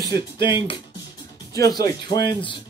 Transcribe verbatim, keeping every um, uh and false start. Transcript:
Used to think, just like twins.